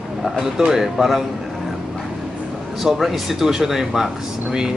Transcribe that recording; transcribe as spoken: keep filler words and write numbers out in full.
Uh, ano to eh, parang uh, sobrang institution na yung Max. I mean,